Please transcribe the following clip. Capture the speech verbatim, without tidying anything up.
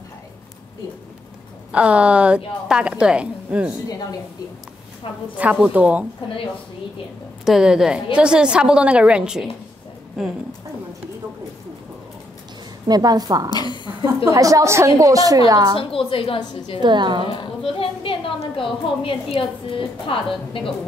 排练。呃，大概对，嗯，十点到两点，差不多，差不多，可能有十一点的。对对对，就是差不多那个 range。嗯，那你们体力都可以负荷哦。没办法，还是要撑过去啊，撑过这一段时间。对啊。我昨天练到那个后面第二支帕的那个五。